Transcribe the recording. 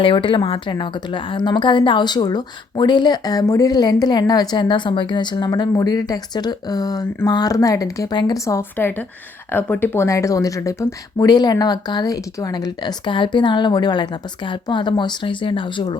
തലയോട്ടിൽ മാത്രമേ എണ്ണ വെക്കത്തുള്ളൂ. നമുക്കതിന്റെ ആവശ്യമുള്ളൂ. മുടിയുടെ ലെങ്തിൽ എണ്ണ വെച്ചാൽ എന്താ സംഭവിക്കുന്നത് വെച്ചാൽ നമ്മുടെ മുടിയുടെ ടെക്സ്ചർ മാറുന്നതായിട്ട് എനിക്ക് ഭയങ്കര സോഫ്റ്റായിട്ട് പൊട്ടിപ്പോകുന്നതായിട്ട് തോന്നിയിട്ടുണ്ട്. ഇപ്പം മുടിയിൽ എണ്ണ വെക്കാതെ ഇരിക്കുവാണെങ്കിൽ സ്കാൽപ്പിൽ നിന്നാണല്ലോ മുടി വളരുന്നത്. അപ്പോൾ സ്കാൽപ്പ് മാത്രം മോയ്സ്ചറൈസ് ചെയ്യേണ്ട ആവശ്യമുള്ളൂ.